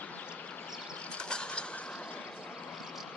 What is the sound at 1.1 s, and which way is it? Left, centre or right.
Mechanisms, centre.